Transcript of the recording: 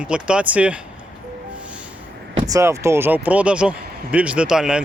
Комплектації. Це авто вже в продажу. Більш детальна